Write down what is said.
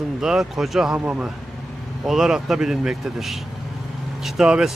Koca Hamamı olarak da bilinmektedir. Kitabesi.